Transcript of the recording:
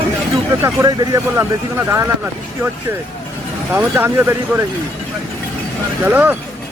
বৃষ্টি উপেক্ষা করেই বেরিয়ে পড়লাম, বেশি কোনো দাঁড়ালাম না, বৃষ্টি হচ্ছে, তার মধ্যে আমিও বেরিয়ে পড়েছি। চলো।